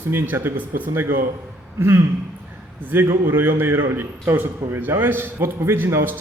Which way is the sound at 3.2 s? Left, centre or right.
Right.